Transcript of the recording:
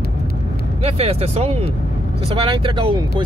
Não é festa, é só um... Você só vai lá entregar um coisa.